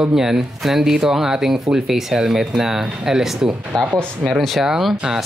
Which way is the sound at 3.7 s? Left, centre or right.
Centre.